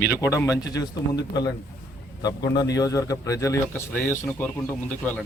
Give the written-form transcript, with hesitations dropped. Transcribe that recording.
మీరు కూడా మంచి చేస్తూ ముందుకు వెళ్ళండి. తప్పకుండా నియోజకవర్గ ప్రజల యొక్క శ్రేయస్సును కోరుకుంటూ ముందుకు వెళ్ళండి.